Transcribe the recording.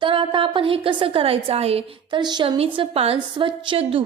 तर आता आपण हे कसं करायचं आहे, तर शमीचं पान स्वच्छ धुवून.